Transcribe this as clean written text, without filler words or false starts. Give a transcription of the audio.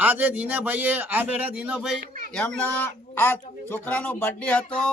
આજે દીનાભાઈએ, આ બેઠા દીનાભાઈ, એમના આ છોકરાનો બર્થડે હતો.